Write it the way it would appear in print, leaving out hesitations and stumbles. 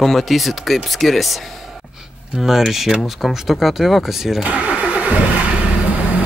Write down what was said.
Pamatysit, kaip skiriasi. Na ir išėmus kamštuką, tai va kas yra.